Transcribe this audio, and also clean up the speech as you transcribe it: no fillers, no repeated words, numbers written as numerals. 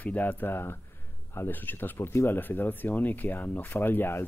Affidata alle società sportive, alle federazioni che hanno fra gli altri.